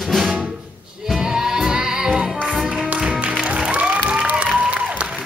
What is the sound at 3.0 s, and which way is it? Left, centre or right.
Music, right.